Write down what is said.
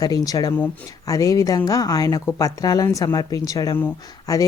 సత్కరించడము, అదేవిధంగా ఆయనకు పత్రాలను సమర్పించడము, అదే.